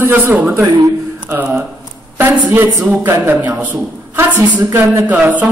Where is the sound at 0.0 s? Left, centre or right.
Right.